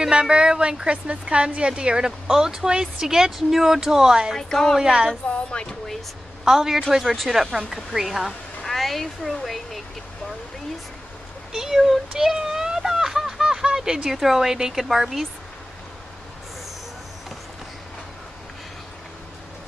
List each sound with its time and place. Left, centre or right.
0.0 s a woman's voice: right
4.4 s a woman's voice: centre
4.8 s a woman's voice: right
5.3 s speech: left
6.4 s a woman's voice: centre
8.7 s speech: centre
11.5 s a sound: centre
14.1 s a woman's voice: centre